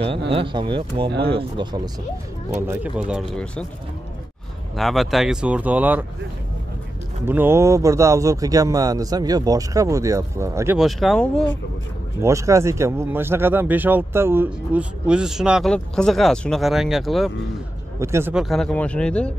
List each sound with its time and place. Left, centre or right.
0.3 s speech: right
2.6 s speech: centre
4.7 s speech: centre
7.2 s speech: centre
10.8 s speech: centre
12.2 s speech: centre
17.9 s speech: centre